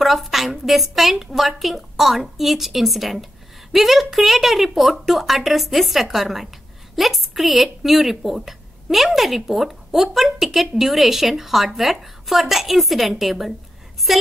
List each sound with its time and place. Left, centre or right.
0.0 s a woman's voice: centre